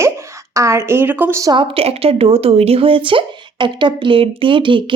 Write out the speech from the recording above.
আর এইরকম সফট একটা ডো তৈরি হয়েছে। একটা প্লেট দিয়ে ঢেকে।